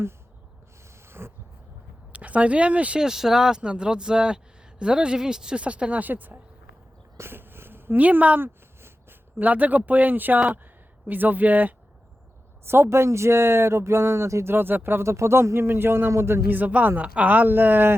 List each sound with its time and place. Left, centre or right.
1.2 s a sound: right
2.1 s speech: right
3.0 s speech: centre; by 6.4 s right
7.2 s a sound: right
8.4 s speech: right
12.6 s speech: right
14.4 s speech: right
15.1 s speech: right
16.5 s speech: right